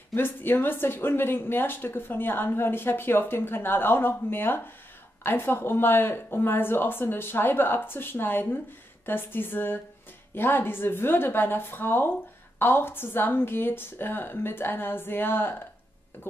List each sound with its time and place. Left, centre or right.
0.1 s speech: left